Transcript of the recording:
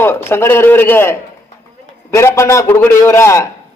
ಸಂಗಡಿಗರಿವರಿಗೆ ಬೀರಪ್ಪಣ್ಣ ಗುಡುಗುಡಿಯವರ.